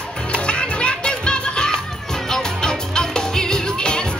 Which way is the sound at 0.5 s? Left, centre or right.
Left.